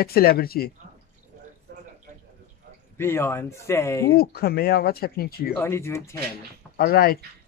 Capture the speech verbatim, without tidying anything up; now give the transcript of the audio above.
Next celebrity. Beyonce. Ooh, Kamea, what's happening to you? Only doing ten. All right.